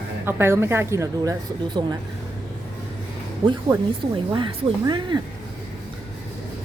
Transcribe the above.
เอาไปก็ไม่กล้ากินหรอกดูแล้วดูทรงแล้ว อุ้ยขวดนี้สวยว่ะสวยมาก